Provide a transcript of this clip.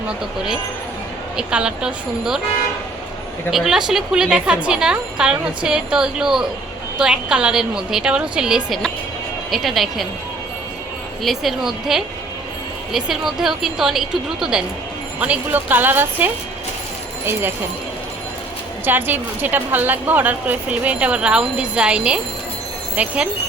মতো করে। এই কালারটাও সুন্দর। এগুলো আসলে খুলে দেখাচ্ছি না, কারণ হচ্ছে তো এগুলো তো এক কালারের মধ্যে। এটা আবার হচ্ছে লেসের না, এটা দেখেন লেসের মধ্যে, লেসের মধ্যেও কিন্তু অনেক, একটু দ্রুত দেন, অনেকগুলো কালার আছে। এই দেখেন, যার যেটা ভাল লাগবে অর্ডার করে ফেলবেন। এটা আবার রাউন্ড ডিজাইনে দেখেন।